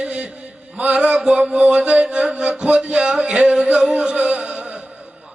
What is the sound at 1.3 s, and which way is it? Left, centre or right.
Music, right.